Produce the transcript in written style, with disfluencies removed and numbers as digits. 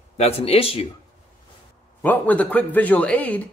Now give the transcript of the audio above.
That's an issue. Well, with a quick visual aid,